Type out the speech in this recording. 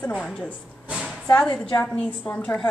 And oranges. Sadly, the Japanese stormed her